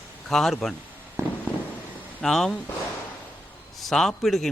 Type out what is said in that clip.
Carbon. நாம் சாப்பிடுகின்ற.